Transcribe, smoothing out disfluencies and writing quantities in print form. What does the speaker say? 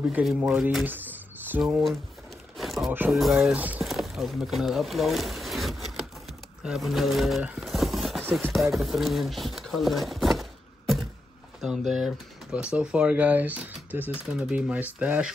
Be getting more of these soon. I'll show you guys. I'll make another upload. I have another 6-pack of 3-inch color down there. But so far, guys, this is gonna be my stash.